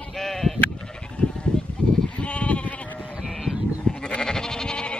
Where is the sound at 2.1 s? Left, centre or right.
Left.